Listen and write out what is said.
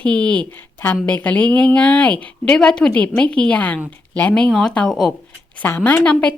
ทีทำเบเกอรี่ง่ายๆ ด้วยวัตถุดิบไม่กี่อย่าง และไม่ง้อเตาอบ สามารถนำไป